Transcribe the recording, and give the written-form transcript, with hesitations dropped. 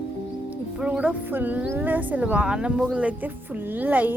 ఇప్పుడు కూడా ఫుల్ అసలు వాన మొగులు అయితే ఫుల్.